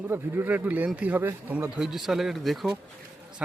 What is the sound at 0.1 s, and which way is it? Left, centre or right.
Speech, right.